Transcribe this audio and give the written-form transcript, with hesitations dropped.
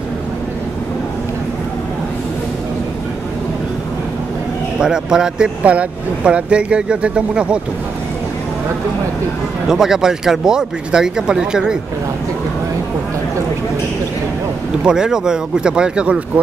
Parate, que yo te tomo una foto. Parate un momentito. No, para que aparezca el bol, porque está bien que aparezca el río. Espérate, que no es importante los cohetes que yo. Por eso, pero que usted aparezca con los cohetes.